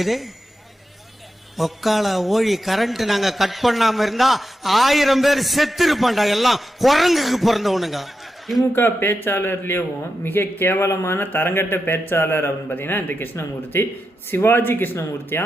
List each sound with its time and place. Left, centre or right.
0.0 s a man's voice: centre
1.5 s a man's voice: centre
8.7 s speech: left